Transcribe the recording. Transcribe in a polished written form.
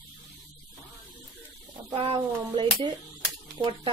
അപ്പോൾ ആ ഓംലേറ്റ് പൊട്ടാ.